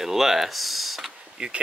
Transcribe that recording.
Unless you